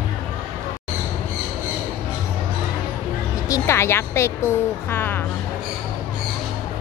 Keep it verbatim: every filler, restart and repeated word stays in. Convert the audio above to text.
กิ้งก่ายักษ์เตกูค่ะ